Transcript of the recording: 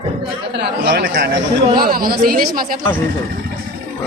ইলিশ মাছ এত।